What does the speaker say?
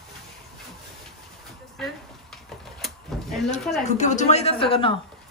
খুকি তোমার দিতেছো কেন?